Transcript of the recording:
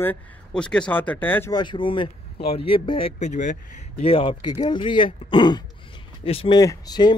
है उसके साथ अटैच वाशरूम है। और ये बैक पे जो है ये आपकी गैलरी है। इसमें सेम।